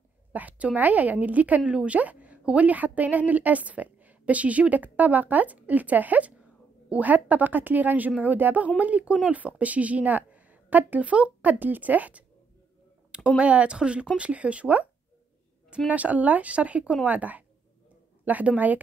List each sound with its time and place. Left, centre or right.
0.3 s a woman's voice: right
1.6 s a woman's voice: right
8.6 s a woman's voice: right
11.6 s a woman's voice: right
13.4 s a woman's voice: right
15.9 s a woman's voice: right